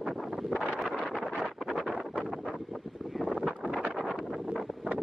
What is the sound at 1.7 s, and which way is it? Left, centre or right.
Wind noise, centre.